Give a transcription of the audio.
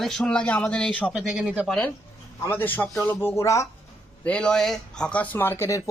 Collection লাগে আমাদের এই শপে থেকে নিতে পারেন। আমাদের শপটা হলো বগুড়া রেলওয়ে হকার্স মার্কেটের।